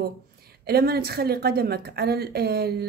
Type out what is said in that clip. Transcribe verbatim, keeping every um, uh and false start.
لما تخلي قدمك على.